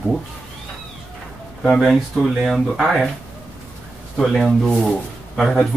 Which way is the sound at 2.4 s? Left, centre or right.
Centre.